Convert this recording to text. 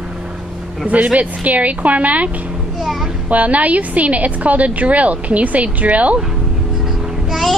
Is it a bit scary, Cormac? Yeah. Well, now you've seen it. It's called a drill. Can you say drill?